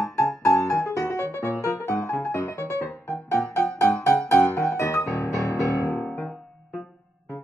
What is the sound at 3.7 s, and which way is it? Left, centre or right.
Music, left.